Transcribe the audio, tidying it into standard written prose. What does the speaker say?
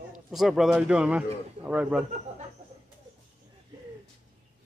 What's up, brother? How you doing, man? All right, brother.